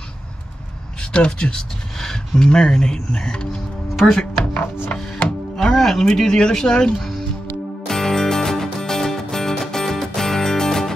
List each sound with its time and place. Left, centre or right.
1.1 s speech: left
4.9 s music: centre
6.0 s speech: centre
7.9 s music: centre